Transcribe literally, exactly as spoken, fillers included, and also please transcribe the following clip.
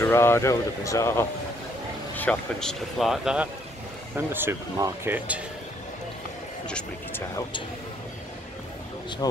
Dorado, the bazaar shop and stuff like that, and the supermarket. Just make it out. So.